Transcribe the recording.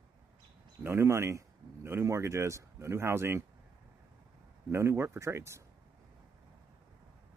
No new money, no new mortgages, no new housing, no new work for trades.